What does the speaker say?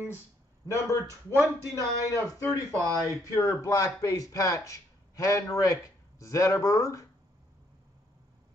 Number 29 of 35, pure black base patch, Henrik Zetterberg.